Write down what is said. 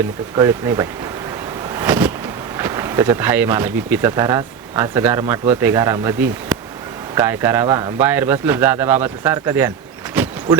गणितच कळत नाही बाई. त्याच्यात आहे मला बीपीचा त्रास, असं गारमाट होतंय घरामध्ये, काय करावा. बाहेर बसलं दादा बाबाचं सारखं ध्यान. कुठे.